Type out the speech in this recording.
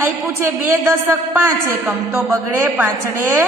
આપ્યું છે 2 દશક 5 એકમ, તો બગડે પાંચડે.